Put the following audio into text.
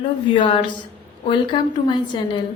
Hello viewers, welcome to my channel.